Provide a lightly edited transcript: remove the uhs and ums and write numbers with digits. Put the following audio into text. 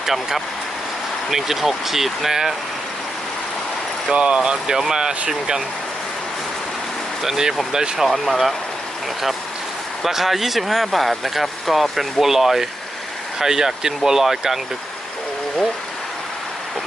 กรัมครับ 1.6 ขีดนะฮะ ก็เดี๋ยวมาชิมกัน ตอนนี้ผมได้ช้อนมาแล้วนะครับ ราคา 25 บาทนะครับ ก็เป็นบัวลอย ใครอยากกินบัวลอยกลางดึก โอ้โห ผม